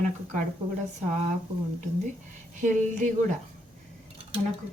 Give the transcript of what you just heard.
మనకు కడుపు కూడా సాఫ్గా ఉంటుంది, హెల్దీ కూడా మనకు.